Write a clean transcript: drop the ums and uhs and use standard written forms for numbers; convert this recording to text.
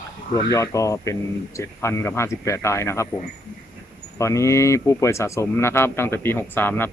รวมยอดก็เป็น 7,000 กับ 58 รายนะครับผม ตอนนี้ผู้ป่วยสะสมนะครับ ตั้งแต่ปี 63 นะ